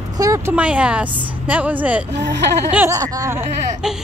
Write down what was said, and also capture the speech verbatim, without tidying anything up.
Clear up to my ass. That was it.